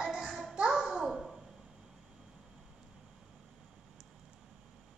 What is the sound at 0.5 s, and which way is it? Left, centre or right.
Babbling, centre.